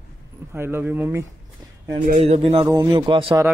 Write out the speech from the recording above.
I love you mummy. And guys अभी ना Romeo का सारा।